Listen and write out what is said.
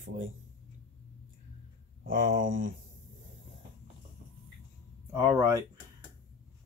All right.